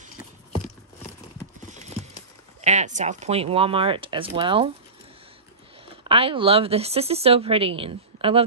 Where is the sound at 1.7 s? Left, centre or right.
Centre.